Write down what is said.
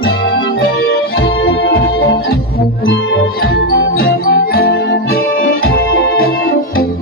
(no speech)